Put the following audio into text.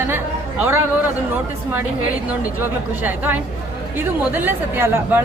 ಅವರಾಗವ್ರು ಅದನ್ನ ನೋಟಿಸ್ ಮಾಡಿ ಹೇಳಿದ್ ನೋಡಿ ನಿಜವಾಗ್ಲೂ ಖುಷಿ ಆಯಿತು. ಆ್ಯಂಡ್ ಇದು ಮೊದಲನೇ ಸತಿ ಅಲ್ಲ, ಭಾಳ.